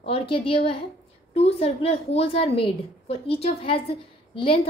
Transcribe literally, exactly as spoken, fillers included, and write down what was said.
और क्या दिया हुआ है, two circular holes are made for each of has length.